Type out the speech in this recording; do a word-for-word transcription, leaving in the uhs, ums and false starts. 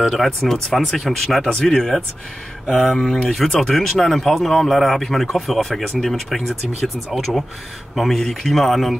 dreizehn Uhr zwanzig und schneide das Video jetzt. Ähm, ich würde es auch drin schneiden im Pausenraum. Leider habe ich meine Kopfhörer vergessen. Dementsprechend setze ich mich jetzt ins Auto, mache mir hier die Klima an und